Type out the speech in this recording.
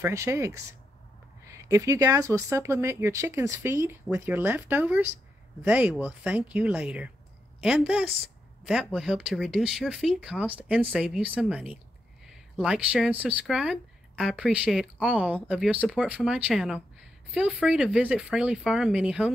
Fresh eggs. If you guys will supplement your chicken's feed with your leftovers, they will thank you later. And thus, that will help to reduce your feed cost and save you some money. Like, share, and subscribe. I appreciate all of your support for my channel. Feel free to visit Frailey Farm Mini Home.